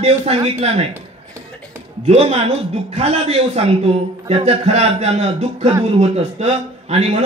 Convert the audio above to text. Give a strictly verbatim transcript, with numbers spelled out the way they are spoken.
देव सांगितला नाही. जो माणूस दुःखाला देव सांगतो त्याच्या खऱ्या अर्थानं दुःख दूर होत असतं. आणि म्हणून.